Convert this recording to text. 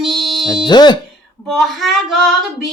জয়। বহাগক।